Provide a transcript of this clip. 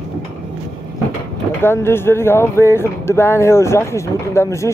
Het kan dus dat ik halverwege de baan heel zachtjes moet omdat mijn zus.